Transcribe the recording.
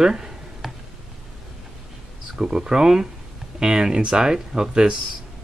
It's Google Chrome, and inside of this